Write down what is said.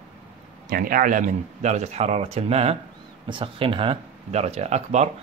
يعني أعلى من درجة حرارة الماء، نسخنها بدرجة أكبر.